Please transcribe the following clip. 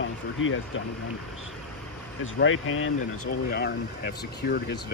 For he has done wonders. His right hand and his holy arm have secured his